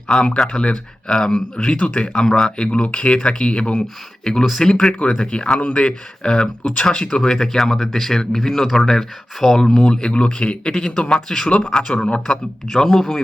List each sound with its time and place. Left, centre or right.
0.1 s speech: left
1.5 s speech: left; by 2.5 s centre
2.6 s speech: left
4.9 s speech: left; by 11.4 s centre
11.4 s speech: left
11.7 s speech: centre